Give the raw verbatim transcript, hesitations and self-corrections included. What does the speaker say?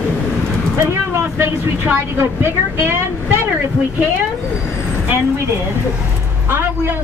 But here in Las Vegas, we try to go bigger and better if we can, and we did. Our wheel.